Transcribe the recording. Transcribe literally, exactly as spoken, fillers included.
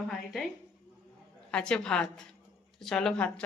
হাঁড়িটাই আছে ভাত। চলো ভাতটা।